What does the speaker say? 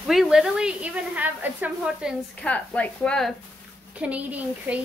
We literally even have a Tim Hortons cup. Like, we're Canadian crazy.